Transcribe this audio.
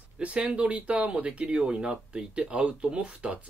で、 send return もできるようになっていて、アウトも2つ。